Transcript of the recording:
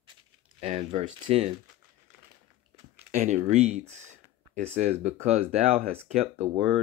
and verse 10. And it reads, it says, because thou hast kept the word